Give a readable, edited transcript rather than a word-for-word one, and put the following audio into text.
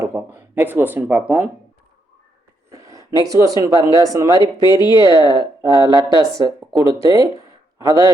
இருக்கும். Next question பார்ப்போம். Next question பாருங்கள். இந்த மாதிரி பெரிய லெட்டர்ஸ் கொடுத்து அதை